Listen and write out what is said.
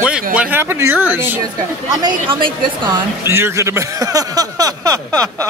Wait, what happened to yours? I didn't do it good. I'll make this gone. You're gonna make.